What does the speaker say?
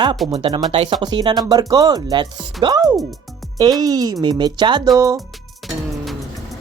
Pumunta naman tayo sa kusina ng barko. Let's go! Eh, may mechado.